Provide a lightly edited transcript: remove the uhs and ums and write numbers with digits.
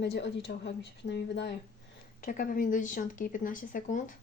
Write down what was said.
Będzie odliczał, jak mi się przynajmniej wydaje. Czeka pewnie do dziesiątki, 15 sekund.